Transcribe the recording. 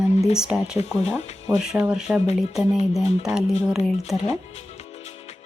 Nandi statue ಕೂಡ ವರ್ಷ ವರ್ಷ ಬೆಳೀತಾನೆ ಇದೆ ಅಂತ ಅಲ್ಲಿರೋರು ಹೇಳ್ತಾರೆ.